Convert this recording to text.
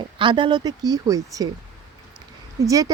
আদালতে কি হয়েছে। যেটা।